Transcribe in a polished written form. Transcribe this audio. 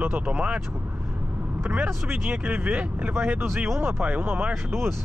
Piloto automático, primeira subidinha que ele vê, ele vai reduzir uma, pai, uma marcha, duas.